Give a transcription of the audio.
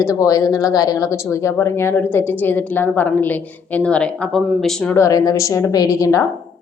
പോയതെന്നുള്ള കാര്യങ്ങളൊക്കെ ചോദിക്കുക. അപ്പോൾ പറയും ഞാനൊരു തെറ്റും ചെയ്തിട്ടില്ല എന്ന് പറഞ്ഞില്ലേ എന്ന് പറയും. അപ്പം വിഷ്ണുവോട് പറയുന്നത് വിഷ്ണുവോട് പേടിക്കണ്ട.